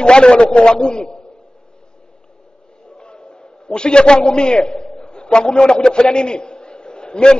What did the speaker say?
Wale waliokuwa wagumu. Usije kwangu mie. Kwangu mie unakuja kufanya nini? Mie.